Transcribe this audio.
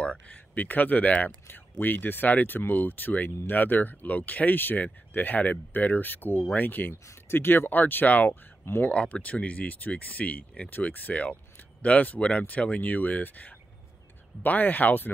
Because of that, we decided to move to another location that had a better school ranking to give our child more opportunities to exceed and to excel. Thus, what I'm telling you is buy a house in